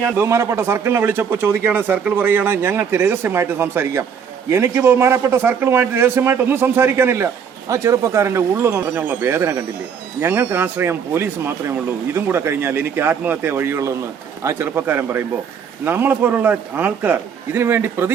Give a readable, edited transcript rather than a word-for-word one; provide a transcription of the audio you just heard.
ഞാൻ ബഹുമാനപ്പെട്ട സർക്കിളിനെ വിളിച്ചപ്പോൾ ചോദിക്കുകയാണ്, സർക്കിൾ പറയുകയാണ് ഞങ്ങൾക്ക് രഹസ്യമായിട്ട് സംസാരിക്കാം. എനിക്ക് ബഹുമാനപ്പെട്ട സർക്കിളുമായിട്ട് രഹസ്യമായിട്ടൊന്നും സംസാരിക്കാനില്ല. ആ ചെറുപ്പക്കാരന്റെ ഉള്ളു നിറഞ്ഞുള്ള വേദന കണ്ടില്ലേ? ഞങ്ങൾക്ക് ആശ്രയം പോലീസ് മാത്രമേ ഉള്ളൂ, ഇതും കൂടെ കഴിഞ്ഞാൽ എനിക്ക് ആത്മഹത്യ വഴിയുള്ളൂ എന്ന് ആ ചെറുപ്പക്കാരൻ പറയുമ്പോൾ നമ്മളെപ്പോലുള്ള ആൾക്കാർ ഇതിനുവേണ്ടി.